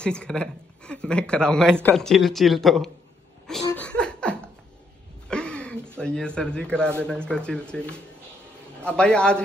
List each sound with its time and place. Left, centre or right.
0.0 s a man's voice: centre
3.6 s chuckle: centre
5.3 s a sound: centre
5.9 s a man's voice: centre